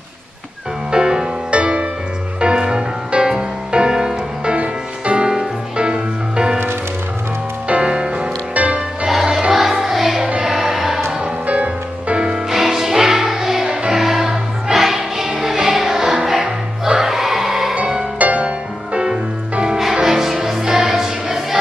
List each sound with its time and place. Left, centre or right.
0.9 s music: right
7.6 s music: right
9.0 s music: centre
11.4 s music: right
12.4 s music: centre
18.2 s music: right
19.8 s music: centre